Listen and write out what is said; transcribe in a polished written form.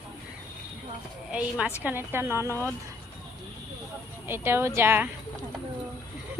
এই মাঝখানেরটা ননদ, এটাও যা।